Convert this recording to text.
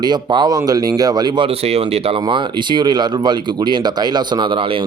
பாவங்கள் நீங்கள் வழிபாடு செய்ய வேண்டிய தலமாக இசியூரில் அருள்பாலிக்கக்கூடிய இந்த கைலாசநாதர் ஆலயம்.